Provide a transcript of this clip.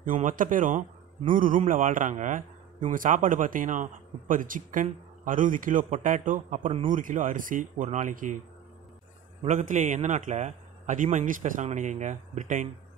இவங்க மொத்த பேரும் 100 ரூமில் வாழ்கிறாங்க. இவங்க சாப்பாடு பார்த்தீங்கன்னா 30 chicken, 60 kilo potato, அப்புறம் 100 கிலோ அரிசி ஒரு நாளைக்கு. உலகத்திலே எந்த நாட்டில் அதிகமாக இங்கிலீஷ் பேசுகிறாங்கன்னு நினைக்கிறீங்க? பிரிட்டன்.